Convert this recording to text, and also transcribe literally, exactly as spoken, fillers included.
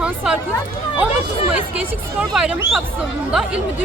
Sarkut, on dokuz Mayıs Gençlik Spor Bayramı kapsamında İl Müdür